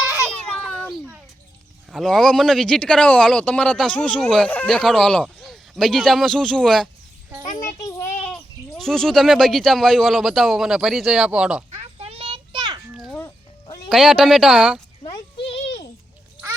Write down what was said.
હાલો, હવે મને વિઝિટ કરાવો. હાલો, તમારા ત્યાં શું શું હોય દેખાડો. હાલો, બગીચામાં શું શું હોય? ટમેટી હે. શું શું તમે બગીચામાં વાવ્યું? હાલો, બતાવો મને, પરિચય આપો. હાલો. આ ટમેટા. કયા ટમેટા? મરચી.